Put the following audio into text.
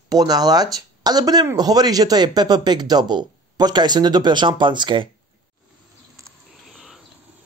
Ponáhľať, ale budem hovoriť, že to je Peppa Pig Double. Počkaj, som nedopil šampanské.